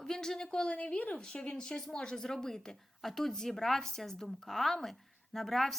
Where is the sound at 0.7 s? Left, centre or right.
Left.